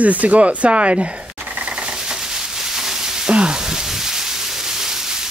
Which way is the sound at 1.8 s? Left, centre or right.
Centre.